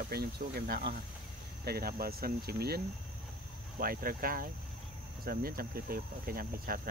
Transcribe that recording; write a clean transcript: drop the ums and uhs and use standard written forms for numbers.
ពេលខ្ញុំសួរគេថាអស់តែគេថាបើសិនជាមានបើឯងត្រូវការបើសិនមានចាំគេទេគេញ៉ាំគេឆាត។